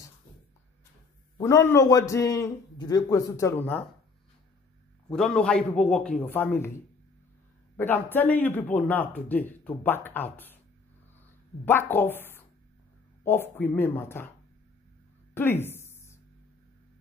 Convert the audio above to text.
We don't know what the Judy Ekwensu tell you now. We don't know how you people work in your family. But I'm telling you people now today to back out. Back off of Queen May matter. Please.